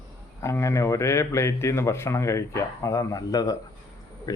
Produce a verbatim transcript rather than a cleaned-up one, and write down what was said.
അങ്ങനെ ഒരേ പ്ലേറ്റിൽ നിന്ന് ഭക്ഷണം കഴിക്കുക, അതാണ് നല്ലത്.